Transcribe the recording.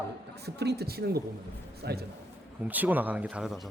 딱 스프린트 치는 거 보면 사이즈 나와. 몸 치고 나가는 게 다르다.